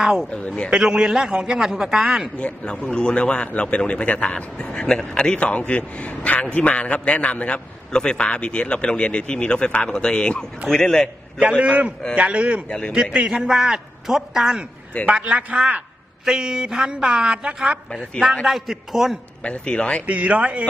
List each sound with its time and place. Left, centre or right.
0.0 s a man's voice: centre
0.3 s a man's voice: left
0.7 s a man's voice: centre
2.4 s a man's voice: centre
11.4 s a man's voice: centre
19.5 s a man's voice: centre
20.1 s a man's voice: right